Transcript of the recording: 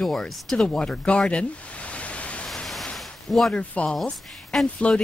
Doors to the water garden, waterfalls, and floating.